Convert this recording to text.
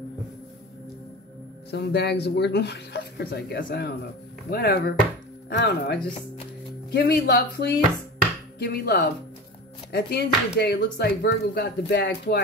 Some bags are worth more than others, I guess. I don't know. Whatever. I don't know. I just... Give me love, please. Give me love. At the end of the day, it looks like Virgo got the bag twice.